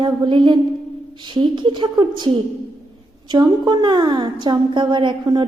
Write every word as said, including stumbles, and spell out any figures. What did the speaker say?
বলিলেন, সে কি ঠাকুরজি, চমকো না, চমকাবার এখনো।